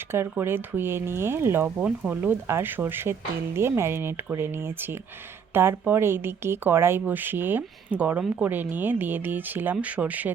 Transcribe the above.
পরিষ্কার করে ধুয়ে নিয়ে লবণ, হলুদ আর সর্ষের তেল দিয়ে ম্যারিনেট করে নিয়েছি। তারপর এইদিকে কড়াই বসিয়ে গরম করে নিয়ে দিয়ে দিয়েছিলাম সর্ষের।